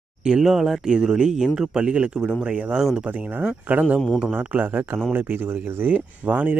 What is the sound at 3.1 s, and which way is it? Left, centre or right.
Speech, right.